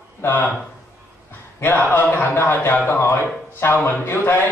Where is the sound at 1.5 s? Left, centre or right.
Left.